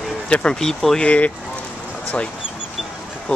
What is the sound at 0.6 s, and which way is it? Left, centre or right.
Speech, centre.